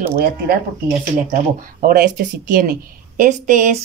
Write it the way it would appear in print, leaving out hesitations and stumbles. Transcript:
Lo voy a tirar porque ya se le acabó. Ahora este sí tiene. Este es